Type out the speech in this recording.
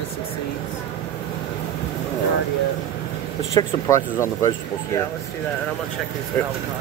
Some seeds. They're already up. Let's check some prices on the vegetables here. Yeah, let's do that. And I'm going to check these avocados.